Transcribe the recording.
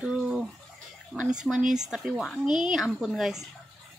Tuh, manis-manis tapi wangi, ampun guys.